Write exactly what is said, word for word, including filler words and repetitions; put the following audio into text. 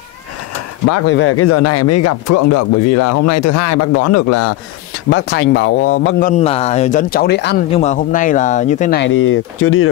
Bác phải về cái giờ này mới gặp Phượng được, bởi vì là hôm nay thứ hai bác đón được là bác Thành bảo bác Ngân là dẫn cháu đi ăn, nhưng mà hôm nay là như thế này thì chưa đi được.